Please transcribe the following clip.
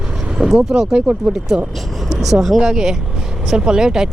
ಗೋಪುರ ಕೈ ಕೊಟ್ಬಿಟ್ಟಿತ್ತು. ಸೊ ಹಾಗಾಗಿ ಸ್ವಲ್ಪ ಲೇಟ್ ಆಯಿತು.